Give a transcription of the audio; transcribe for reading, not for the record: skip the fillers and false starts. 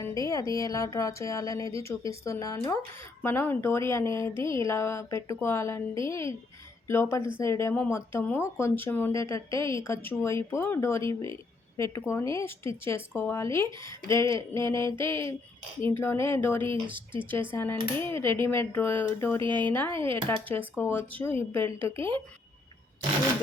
అండి. అది ఎలా డ్రా చేయాలనేది చూపిస్తున్నాను. మనం డోరీ అనేది ఇలా పెట్టుకోవాలండి. లోపలి సైడ్ ఏమో మొత్తము కొంచెం ఉండేటట్టే ఈ ఖర్చు వైపు డోరీ పెట్టుకొని స్టిచ్ చేసుకోవాలి. నేనైతే ఇంట్లోనే డోరీ స్టిచ్ చేశానండి. రెడీమేడ్ డోరీ అయినా అటాచ్ చేసుకోవచ్చు ఈ బెల్ట్కి.